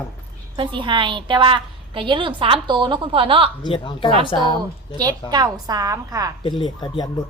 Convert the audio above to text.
เพิ่นสิให้แต่ว่าก็อย่าลืมสามตัวเนาะคุณพ่อเนาะ 793 793ค่ะ เป็นเลขทะเบียนรถ